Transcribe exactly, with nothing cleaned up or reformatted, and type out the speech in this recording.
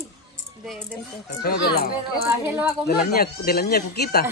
De, de, El feo de la, de la niña, de la niña Cuquita.